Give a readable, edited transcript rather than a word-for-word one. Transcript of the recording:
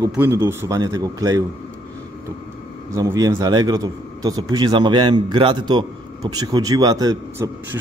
Płynu do usuwania tego kleju. To zamówiłem z Allegro, to co później zamawiałem graty, to poprzychodziła te, co